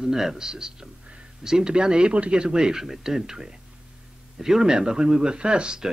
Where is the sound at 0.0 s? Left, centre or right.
Centre.